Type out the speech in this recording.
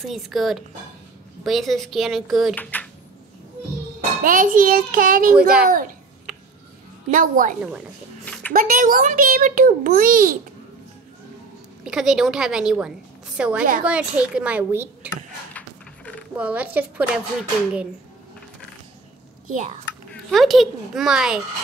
Is good. Base is getting good. Bessie is getting good. No one. No one, okay. But they won't be able to breathe. Because they don't have anyone. So I'm just going to take my wheat. Well, let's just put everything in. Yeah. Can I take my